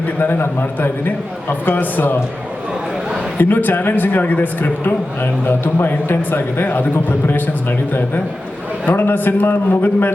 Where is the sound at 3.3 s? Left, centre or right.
Left.